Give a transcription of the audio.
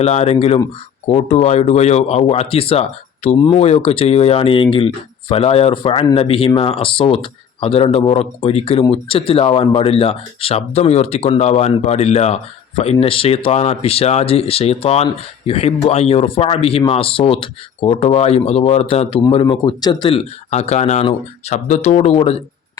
ആരെങ്കിലും കോട്ടുവായിടുകയോ ഔ അതിസ തുമ്മുകയോ ഒക്കെ ചെയ്യുകയാണ് എങ്കിൽ ഫലാ യർഫഅന്ന ബിഹിമ അസ്സൗത്ത്, അത് രണ്ടും ഒരിക്കലും ഉച്ചത്തിലാവാൻ പാടില്ല, ശബ്ദമുയർത്തിക്കൊണ്ടാവാൻ പാടില്ല. ഫഇന്ന ഷെയ്ത്താന പിശാജ് ഷെയ്ത്താൻ യുഹിബ്ബു അൻ യുർഫഅ ബിഹിമ അസ്സൗത്ത്, കോട്ടുവായും അതുപോലെ തന്നെ തുമ്മലുമൊക്കെ ഉച്ചത്തിൽ ആക്കാനാണ്, ശബ്ദത്തോടുകൂടെ.